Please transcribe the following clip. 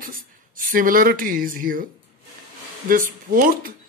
Similarity is here. This fourth